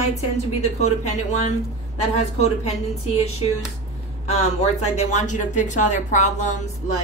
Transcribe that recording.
Might tend to be the codependent one that has codependency issues, or it's like they want you to fix all their problems.